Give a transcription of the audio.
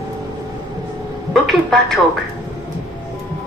Bukit Batok.